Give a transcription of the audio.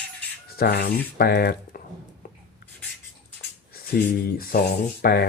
38 428